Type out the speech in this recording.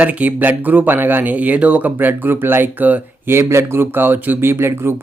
అందరికీ blood group అనగానే ఏదో ఒక blood group like A blood group కావచ్చు, B blood group.